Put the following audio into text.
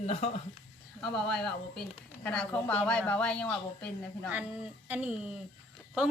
เนาะ เอาบ่าวไว้ว่าบ่เป็น ขนาดของบ่าวไว้ บ่าวไว้ยังว่าบ่เป็นนะพี่น้อง อันนี้ของ